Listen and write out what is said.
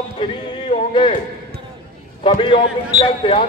3 ही होंगे। सभी ऑफिशियल ध्यान।